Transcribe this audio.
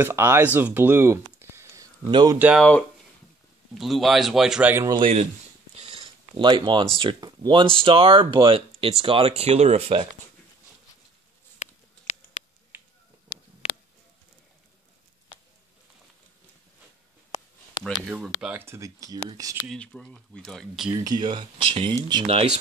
With Eyes of Blue. No doubt, Blue Eyes White Dragon related. Light monster. 1 star, but it's got a killer effect. Right here, we're back to the gear exchange, bro. We got Geargia Change. Nice.